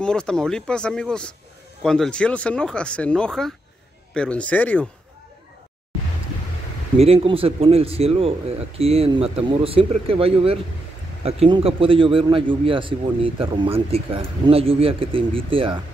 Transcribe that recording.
Matamoros, Tamaulipas, amigos. Cuando el cielo se enoja, se enoja, pero en serio. Miren cómo se pone el cielo aquí en Matamoros. Siempre que va a llover, aquí nunca puede llover una lluvia así bonita, romántica, una lluvia que te invite a